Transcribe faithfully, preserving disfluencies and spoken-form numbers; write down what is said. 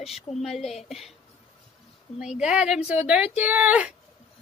Gosh, kung mali. Oh my God, I'm so dirty!